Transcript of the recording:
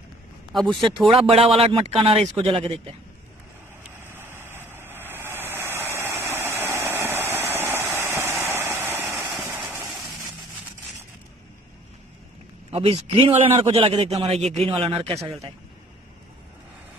अब उससे थोड़ा बड़ा वाला मटका अनार है, इसको जला के देखते हैं। अब इस ग्रीन वाला अनार को जला के देखते हैं, हमारा ये ग्रीन वाला अनार कैसा जलता है।